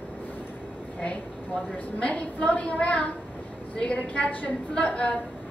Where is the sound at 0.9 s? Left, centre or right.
Left.